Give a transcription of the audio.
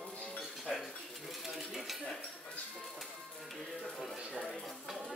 仕上げます。